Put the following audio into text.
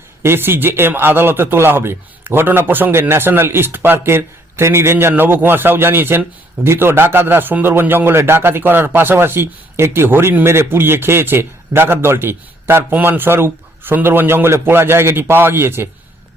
ACJM আদালতে তোলা হবে। ঘটনা প্রসঙ্গে ন্যাশনাল ইস্ট পার্কের ট্রেনি রেঞ্জার নবকুমার সাউ জানিয়েছেন, ধৃত ডাকাতরা সুন্দরবন জঙ্গলে ডাকাতি করার পাশাপাশি একটি হরিণ মেরে পুড়িয়ে খেয়েছে ডাকাত দলটি। তার প্রমাণস্বরূপ সুন্দরবন জঙ্গলে পোড়া জায়গাটি পাওয়া গিয়েছে।